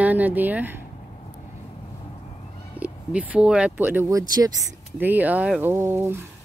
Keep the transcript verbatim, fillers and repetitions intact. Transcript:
Banana there. Before I put the wood chips, they are all.